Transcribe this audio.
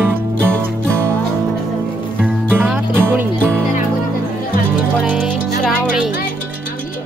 हा त्रिगुणी, हे पण आहे श्रावणी.